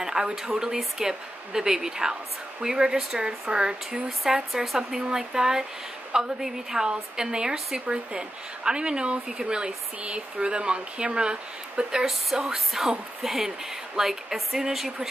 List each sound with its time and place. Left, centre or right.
0.0 s a woman's voice: centre
12.1 s speech: centre